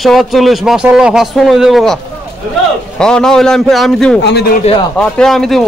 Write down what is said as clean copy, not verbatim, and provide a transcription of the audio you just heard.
145 মাশাআল্লাহ, 5 ফোন হয়ে যাবো গা। হ্যাঁ, না হইলে আমি দিব। আমি দিব। হ্যাঁ, আমি দিব।